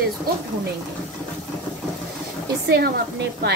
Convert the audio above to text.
इसको भूनेंगे। इससे हम अपने पाए।